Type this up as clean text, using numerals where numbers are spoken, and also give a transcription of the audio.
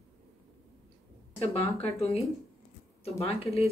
इसका बाँह काटूंगी, तो बाँह के लिए।